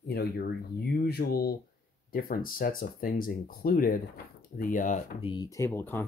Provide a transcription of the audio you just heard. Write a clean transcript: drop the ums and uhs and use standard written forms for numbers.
your usual different sets of things included. The table of